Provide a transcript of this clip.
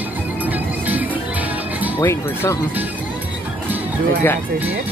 Waiting for something. They've got